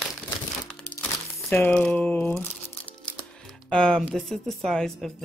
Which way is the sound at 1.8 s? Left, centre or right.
Centre.